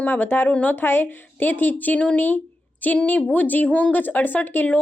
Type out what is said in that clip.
વધારો ન થાય. તેથી ચીનની વુ જીહોંગ 68 કિલો.